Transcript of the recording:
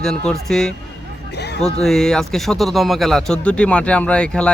আয়োজন করছি। আজকে 17তম খেলা, 14টি মাঠে আমরা এই খেলা।